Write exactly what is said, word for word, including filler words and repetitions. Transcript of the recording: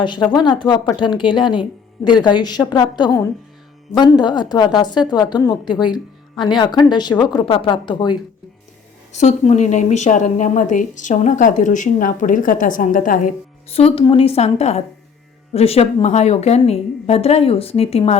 श्रवण अथवा पठण केल्याने दीर्घायुष्य प्राप्त होऊन बंध अथवा दास्यत्वातून मुक्ती होईल आणि अखंड शिवकृपा प्राप्त होईल. सूतमुनी नैमिषारण्यामध्ये शौनकादी ऋषींना पुढील कथा सांगत आहेत. सूतमुनी सांगतात, ऋषभ महायोग्यांनी भद्रायूस नीतिमार्ग.